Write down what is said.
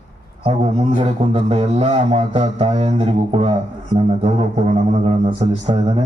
ಹಾಗೂ ಮುಂದ್ಗಡೆ ಕುಂತಂಥ ಎಲ್ಲ ಮಾತಾ ತಾಯಂದಿರಿಗೂ ಕೂಡ ನನ್ನ ಗೌರವಪೂರ್ವ ನಮನಗಳನ್ನು ಸಲ್ಲಿಸ್ತಾ ಇದ್ದೇನೆ.